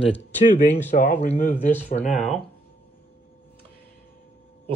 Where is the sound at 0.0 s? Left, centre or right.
Centre.